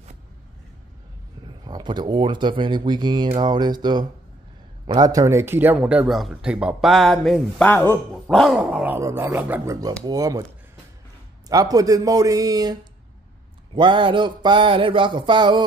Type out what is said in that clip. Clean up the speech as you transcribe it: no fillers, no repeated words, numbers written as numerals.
I put the oil and stuff in this weekend, all that stuff. When I turn that key, that route to take about 5 minutes, fire up. Boy, I put this motor in, wired up, fire, that rock will fire up.